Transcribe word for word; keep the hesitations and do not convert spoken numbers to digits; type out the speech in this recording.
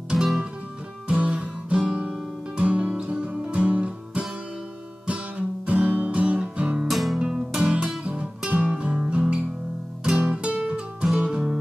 (no speech)